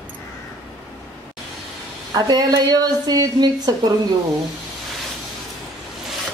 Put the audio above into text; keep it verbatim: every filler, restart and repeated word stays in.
आता याला व्यवस्थित मिक्स करून घेऊ.